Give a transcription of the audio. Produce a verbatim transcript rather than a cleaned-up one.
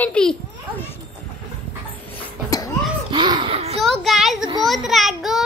Show guys, ବହୁତ ରାଗ।